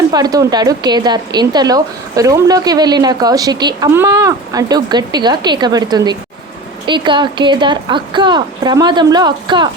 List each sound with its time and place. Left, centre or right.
0.1 s a woman's voice: centre